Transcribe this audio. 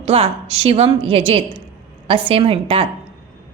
त्वा शिवम यजेत असे म्हणतात.